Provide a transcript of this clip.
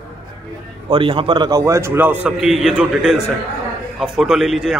और यहाँ पर लगा हुआ है झूला उत्सव की ये जो डिटेल्स है, आप फोटो ले लीजिए।